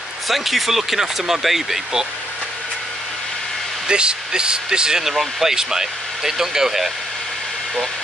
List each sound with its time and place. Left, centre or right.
0.3 s speech: centre
3.8 s speech: right
5.0 s speech: centre